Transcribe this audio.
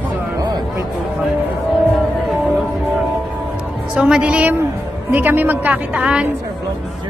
So madilim, hindi kami magkakitaan.